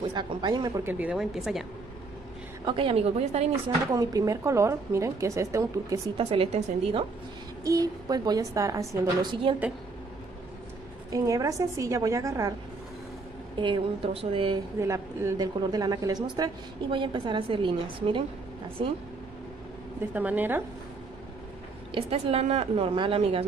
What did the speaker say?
Pues acompáñenme porque el video empieza ya. Ok, amigos, voy a estar iniciando con mi primer color, miren, que es este, un turquesita celeste encendido. Y pues voy a estar haciendo lo siguiente. En hebra sencilla voy a agarrar un trozo del color de lana que les mostré y voy a empezar a hacer líneas, miren, así, de esta manera. Esta es lana normal, amigas.